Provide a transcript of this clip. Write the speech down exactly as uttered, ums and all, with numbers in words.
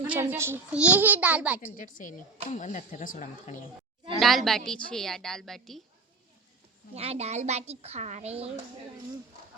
चमची. ये है दाल बाटी. જડશે નહીં, અંદર રસોડામાં ખણી. દાલ બાટી છે આ, દાલ બાટી. यहाँ दाल बाटी खा रहे हैं.